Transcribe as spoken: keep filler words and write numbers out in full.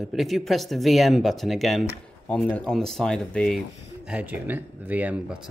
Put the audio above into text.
But if you press the V M button again on the on the side of the head unit, the V M button.